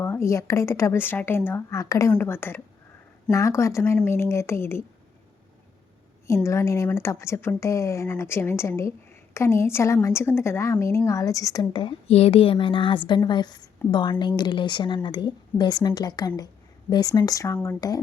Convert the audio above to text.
ఎక్కడైతే trouble start అయిందో అక్కడే ఉండిపోతారు. నాకు అర్థమైన మీనింగ్ అయితే ఇది. ఇందులో నేనేమైనా తప్పు చెప్పుంటే నన్ను క్షమించండి. కానీ చాలా మంచిగా ఉంది కదా ఆ మీనింగ్ ఆలోచిస్తుంటే. ఏది ఏమైనా husband wife bonding relation అన్నది బేస్మెంట్ లెక్క అండి. బేస్మెంట్ స్ట్రాంగ్ ఉంటే.